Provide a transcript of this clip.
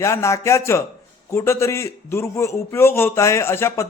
या नाक्याचं कुठंतरी दुरुपयोग होत आहे अशा.